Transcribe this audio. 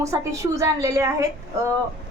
साठी शूज आणलेले आहेत.